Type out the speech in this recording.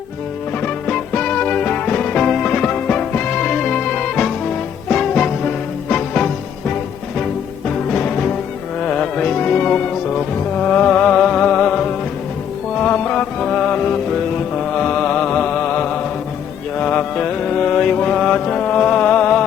แรกได้พบสบตา ความรักพลันตรึงตา อยากจะเอ่ยวาจา